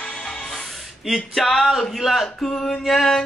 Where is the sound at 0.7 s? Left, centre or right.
Centre.